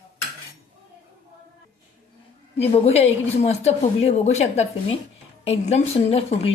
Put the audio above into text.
म्हणजे बघू शकता किती मस्त फुगली, बघू शकतात तुम्ही, एकदम सुंदर फुगली.